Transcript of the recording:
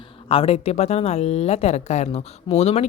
അവിടെ എത്തിയപ്പോൾ തന്നെ നല്ല തിരക്കായിരുന്നു. 3 മണി.